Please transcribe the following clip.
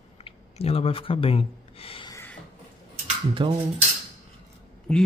E ela vai ficar bem. Então,